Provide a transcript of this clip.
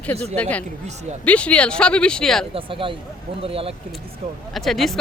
খেজুর দেখেন। 20 রিয়াল, সবই 20 রিয়াল। এটা সাগাই 15 Real 1 kilo discount. আচ্ছা, ডিসকাউন্ট।